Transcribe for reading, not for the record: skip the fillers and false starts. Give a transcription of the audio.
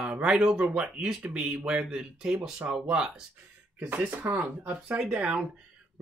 Right over what used to be where the table saw was, because this hung upside down.